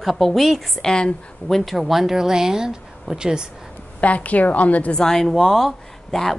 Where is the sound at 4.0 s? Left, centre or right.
Left.